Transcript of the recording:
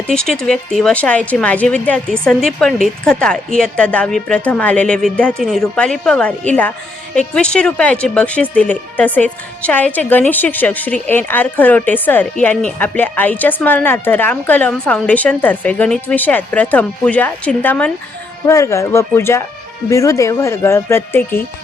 प्रतिष्ठित व्यक्ती व शाळेचे माजी विद्यार्थी संदीप पंडित खताळ, इयत्ता 10वी प्रथम आलेले विद्यार्थिनी रुपाली पवार हिला 2100 रुपयाचे बक्षीस दिले. तसेच शाळेचे गणित शिक्षक श्री NR Kharote sir यांनी आपल्या आईच्या स्मरणार्थ रामकलम फाउंडेशनतर्फे गणित विषयात प्रथम पूजा चिंतामण वरगळ व पूजा बिरुदेव वरगळ प्रत्येकी.